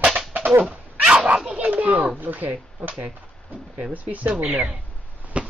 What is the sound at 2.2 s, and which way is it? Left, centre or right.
Speech, right.